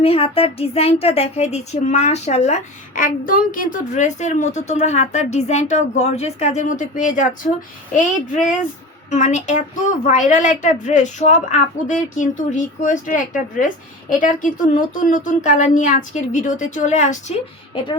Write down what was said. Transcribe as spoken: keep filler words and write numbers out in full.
আমি হাতার ডিজাইনটা দেখাই দিচ্ছি। মাশাল্লাহ, একদম কিন্তু ড্রেসের মতো তোমরা হাতার ডিজাইনটাও গর্জিয়াস কাজের মধ্যে পেয়ে যাচ্ছ। এই ড্রেস মানে এত ভাইরাল একটা ড্রেস, সব আপুদের কিন্তু রিকোয়েস্টের একটা ড্রেস। এটার কিন্তু নতুন নতুন কালার নিয়ে আজকের ভিডিওতে চলে আসছি। এটার।